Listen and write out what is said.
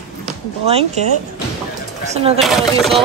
Blanket. There's another one of these little